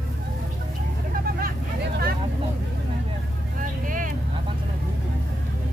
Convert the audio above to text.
Apa, Mbak? Oke.